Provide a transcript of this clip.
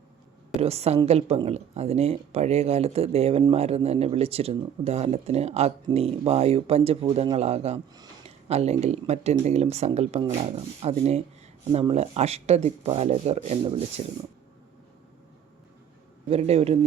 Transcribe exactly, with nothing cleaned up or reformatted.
ഓരോ സങ്കല്പങ്ങൾ, അതിനെ പഴയ കാലത്ത് ദേവന്മാരെന്ന് തന്നെ വിളിച്ചിരുന്നു. ഉദാഹരണത്തിന് അഗ്നി, വായു, പഞ്ചഭൂതങ്ങളാകാം, അല്ലെങ്കിൽ മറ്റെന്തെങ്കിലും സങ്കല്പങ്ങളാകാം. അതിനെ നമ്മൾ അഷ്ടദിക്പാലകർ എന്ന് വിളിച്ചിരുന്നു. ഇവരുടെ ഒരു.